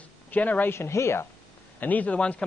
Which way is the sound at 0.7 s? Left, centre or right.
Left.